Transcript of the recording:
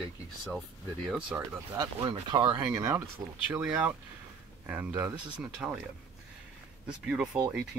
Shaky self video, sorry about that. We're in the car hanging out. It's a little chilly out, and this is Natalia. This beautiful 18.